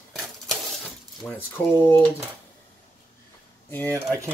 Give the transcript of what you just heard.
When it's cold, and I can.